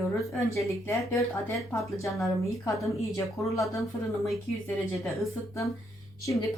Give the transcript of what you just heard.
Öncelikle 4 adet patlıcanlarımı yıkadım, iyice kuruladım. Fırınımı 200 derecede ısıttım. Şimdi